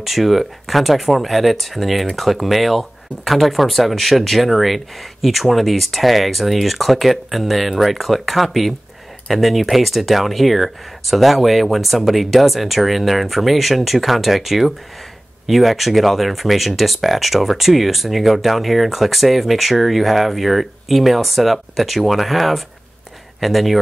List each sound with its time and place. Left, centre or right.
0.0 s speech: centre